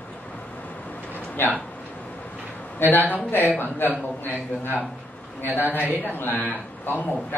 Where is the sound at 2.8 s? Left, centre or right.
Left.